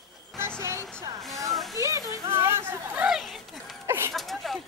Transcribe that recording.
Da gente, ó. Lógico.